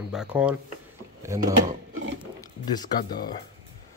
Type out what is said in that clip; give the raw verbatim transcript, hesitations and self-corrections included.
Back on, and uh, this got the.